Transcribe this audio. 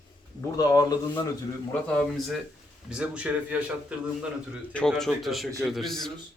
Burada ağırladığından ötürü, Murat abimize bize bu şerefi yaşattırdığından ötürü tekrar Çok çok teşekkür ederiz. Ediyoruz.